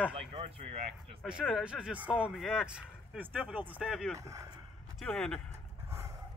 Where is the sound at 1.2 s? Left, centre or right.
Centre.